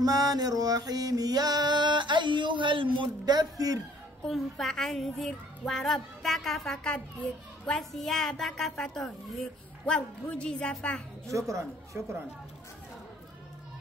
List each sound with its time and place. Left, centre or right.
0.0 s music: right
4.3 s a child's voice: centre
11.2 s speech: right